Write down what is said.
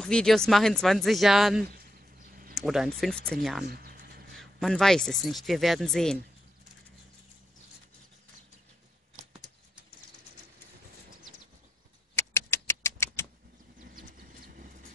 Videos mache in 20 Jahren oder in 15 Jahren. Man weiß es nicht, wir werden sehen.